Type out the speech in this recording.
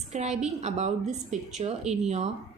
Describing about this picture in your